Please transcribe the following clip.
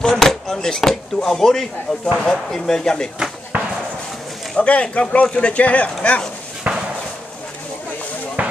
On the stick to our body, or to our head immediately. Okay, come close to the chair here. Now.